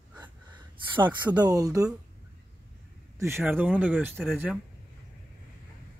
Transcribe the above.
Saksıda oldu. Dışarıda onu da göstereceğim.